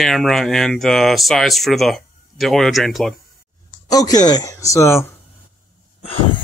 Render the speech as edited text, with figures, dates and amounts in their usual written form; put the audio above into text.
Camera and the size for the oil drain plug. Okay, so.